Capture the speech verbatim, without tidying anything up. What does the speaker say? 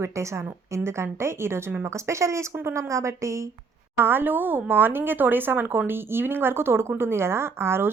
పెట్టేశాను. ఎందుకంటే ఈరోజు మేము ఒక స్పెషల్ చేసుకుంటున్నాం కాబట్టి. పాలు మార్నింగే తోడేసామనుకోండి, ఈవినింగ్ వరకు తోడుకుంటుంది కదా. ఆ రోజు.